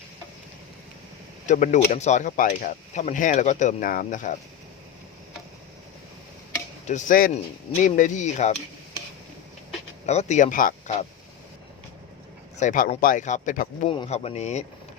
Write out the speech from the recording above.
จนมันดูดน้ำซอสเข้าไปครับ ถ้ามันแห้งแล้วก็เติมน้ำนะครับ จนเส้นนิ่มได้ที่ครับ แล้วก็เตรียมผักครับ ใส่ผักลงไปครับ เป็นผักบุ้งครับวันนี้